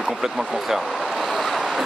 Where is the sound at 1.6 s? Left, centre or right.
Centre.